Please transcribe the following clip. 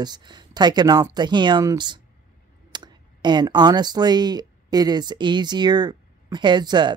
Taking off the hems, and honestly, it is easier, heads up.